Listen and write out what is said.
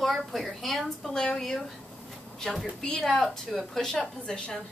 Put your hands below you, jump your feet out to a push-up position.